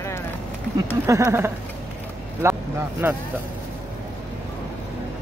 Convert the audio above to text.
ना.